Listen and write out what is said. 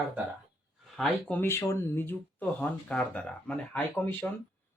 দ্বারা? High commission নিযুক্ত হন কার দ্বারা? মানে হাই কমিশন।